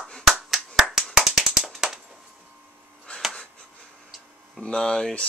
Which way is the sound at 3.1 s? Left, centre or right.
Left.